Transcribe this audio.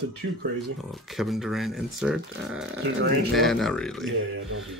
Too crazy. A little Kevin Durant insert. Nah, not really. Yeah, don't do